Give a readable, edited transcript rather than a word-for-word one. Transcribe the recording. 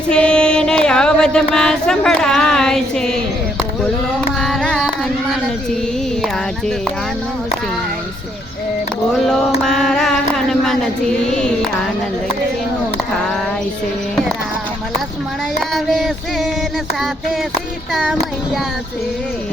છે ને અવધમાં સંભળાય છે. બોલો મારા હનુમાનજી, આજે આનંદ શેનો છે? બોલો મારા હનુમાનજી, આનંદ શેનો થાય છે? રામ લક્ષ્મણ આવે છે ને સાથે સીતા મૈયા છે.